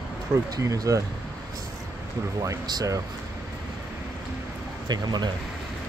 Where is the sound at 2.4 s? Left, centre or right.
Right.